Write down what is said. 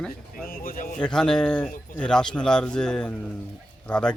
এখানে এই রাসমেলার যে রাধা।